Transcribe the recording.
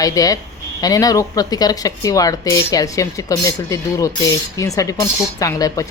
फायदे आहेत. याने ना रोगप्रतिकारक शक्ती वाढते, कॅल्शियमची कमी असेल ते दूर होते, स्किनसाठी पण खूप चांगलं आहे.